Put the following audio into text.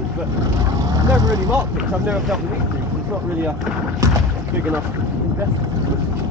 But I've never really marked it because I've never felt the need to, because it's not really a big enough investment.